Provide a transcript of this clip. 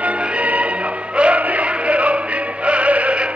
E più le.